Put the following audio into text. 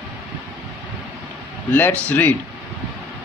Let's read.